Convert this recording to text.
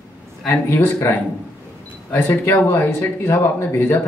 And he was crying. I said, क्या हुआ? He said कि साहब आपने भेजा था।